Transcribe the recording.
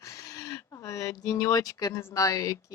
Діньочки, не знаю, які.